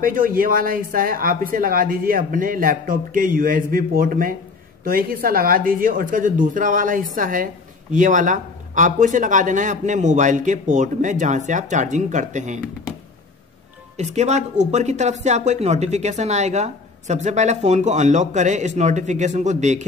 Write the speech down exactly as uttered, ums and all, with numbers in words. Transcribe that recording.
पे जो ये वाला हिस्सा है आप इसे लगा दीजिए अपने लैपटॉप के U S B port में, तो एक हिस्सा लगा दीजिए और इसका जो दूसरा वाला हिस्सा है ये वाला, आपको इसे लगा देना है अपने मोबाइल के पोर्ट में जहां से आप चार्जिंग करते हैं। इसके बाद ऊपर की तरफ से आपको एक नोटिफिकेशन आएगा। सबसे पहले फ़ोन को अनलॉक करें, इस नोटिफिकेशन को देखें।